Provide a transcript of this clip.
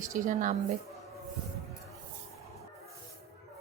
বৃষ্টিটা নামবে।